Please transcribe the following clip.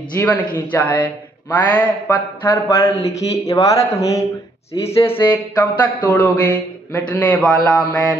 जीवन खींचा है। मैं पत्थर पर लिखी इबारत हूँ, शीशे से कब तक तोड़ोगे, मिटने वाला मैं।